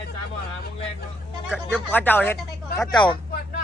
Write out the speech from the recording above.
3 โมง 5 โมงแลงเนาะ เขาเจ้าเฮ็ด เขาเจ้า